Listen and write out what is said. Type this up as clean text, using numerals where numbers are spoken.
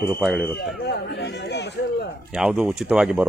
ರೂಪಾಯಿಗಳಿರುತ್ತೆ. ಯಾವುದು ಉಚಿತವಾಗಿ ಬರೋ.